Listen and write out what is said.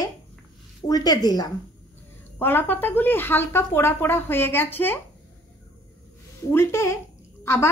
উল্টে দিলাম। কলা পাতাগুলি হালকা পোড়া পোড়া হয়ে গেছে। উল্টে আবার।